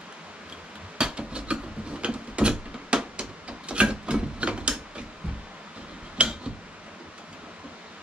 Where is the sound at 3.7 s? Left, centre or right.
Right.